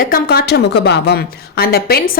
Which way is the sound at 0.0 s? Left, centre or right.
Left.